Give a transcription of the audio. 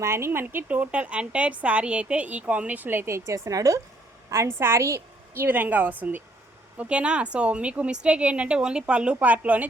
Remaining మనకి total entire sari అయితే ఈ కాంబినేషన్లో అయితే ఇచ్చేస్తున్నాడు. అండ్ శారీ ఈ విధంగా వస్తుంది, ఓకేనా? సో మీకు మిస్టేక్ ఏంటంటే ఓన్లీ పళ్ళు పార్ట్లోనే.